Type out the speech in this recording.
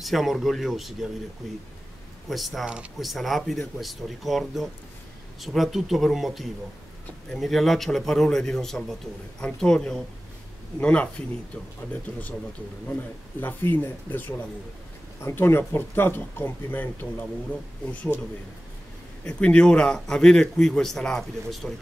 Siamo orgogliosi di avere qui questa lapide, questo ricordo, soprattutto per un motivo, e mi riallaccio alle parole di Don Salvatore. Antonio non ha finito, ha detto Don Salvatore, non è la fine del suo lavoro. Antonio ha portato a compimento un lavoro, un suo dovere. E quindi ora avere qui questa lapide, questo ricordo,